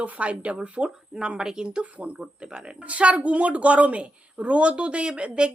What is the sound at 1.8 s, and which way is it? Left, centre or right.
A woman's voice, right.